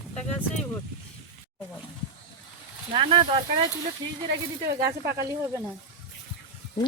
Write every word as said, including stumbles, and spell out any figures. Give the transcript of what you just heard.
একটা গাছেই ভর্তি। না না, দরকার হয় তুলে ফ্রিজে রেখে দিতে হবে, গাছে পাকালি হবে না।